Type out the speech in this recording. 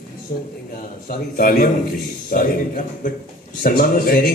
So, sorry, तालियां उनके लिए, तालियां। Sorry to interrupt, but Salman was sharing.